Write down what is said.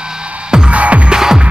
(no speech)